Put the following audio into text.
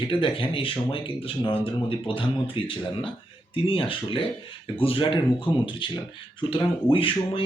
এটা দেখেন, এই সময় কিন্তু নরেন্দ্র মোদী প্রধানমন্ত্রী ছিলেন না, তিনি আসলে গুজরাটের মুখ্যমন্ত্রী ছিলেন। সুতরাং ওই সময়।